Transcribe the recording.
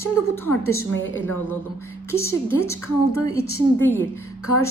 Şimdi bu tartışmayı ele alalım. Kişi geç kaldığı için değil, karşı